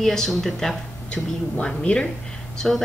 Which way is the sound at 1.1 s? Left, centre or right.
Centre.